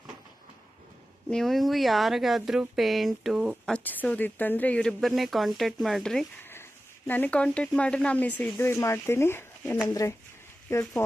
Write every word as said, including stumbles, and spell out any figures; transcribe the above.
ನೀವು ಯಾರಿಗಾದರೂ paint ಹಚ್ಸೋದಿತ್ತಂದರೆ ಇವರಿಬ್ಬರನ್ನೇ contact ಮಾಡಿರಿ. ನನಗೆ ಕಾಂಟ್ಯಾಕ್ಟ್ ಮಾಡಿರಿ, ನಾನು ಮಿಸ್ ಇದು ಮಾಡ್ತೀನಿ. ಏನಂದರೆ ಇವ್ರ ಫೋನ್.